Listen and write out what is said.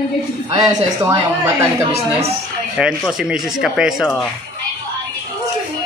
Ayan, sa ito nga yung bata ni ka-business. Ayan po si Mrs. Capeso. Oh.